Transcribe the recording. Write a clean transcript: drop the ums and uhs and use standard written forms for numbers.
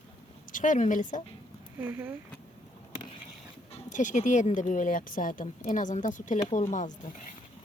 Çıkıyor mu Melisa? Hı hı. Keşke diğerini de böyle yapsaydım. En azından su telef olmazdı.